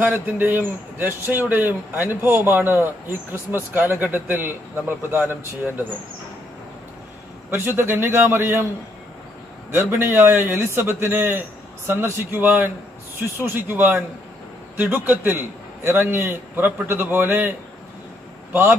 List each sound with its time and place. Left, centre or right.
0.0 s a man's voice: right
7.5 s a man's voice: right
9.8 s a man's voice: right